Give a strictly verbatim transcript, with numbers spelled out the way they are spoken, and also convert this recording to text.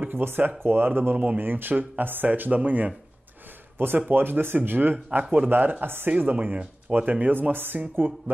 Que você acorda normalmente às sete da manhã. Você pode decidir acordar às seis da manhã, ou até mesmo às cinco da